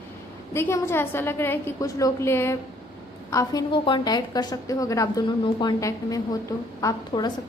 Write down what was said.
देखिए, मुझे ऐसा लग रहा है कि कुछ लोग लिए आप इनको कांटेक्ट कर सकते हो। अगर आप दोनों नो कांटेक्ट में हो तो आप थोड़ा सा।